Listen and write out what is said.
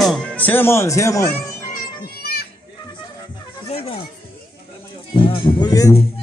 Si bemol, si bemol. Muy bien.